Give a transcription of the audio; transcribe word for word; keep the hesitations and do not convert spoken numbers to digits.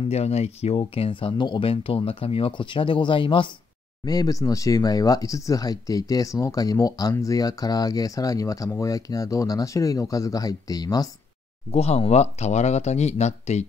ではない崎陽軒さんのお弁当の中身はこちらでございます。名物のシューマイはいつつ入っていて、その他にもあんずや唐揚げ、さらには卵焼きなどなな種類のおかずが入っています。ご飯は俵型になってい